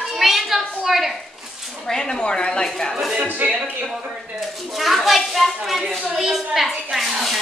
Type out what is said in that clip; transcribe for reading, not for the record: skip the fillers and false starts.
Random order. Random order, I like that. And then Jan came over and did it. Not like best friends to least best friends.